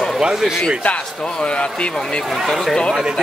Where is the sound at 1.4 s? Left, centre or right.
Left.